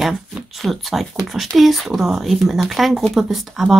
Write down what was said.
zu zweit gut verstehst oder eben in einer kleinen Gruppe bist, aber.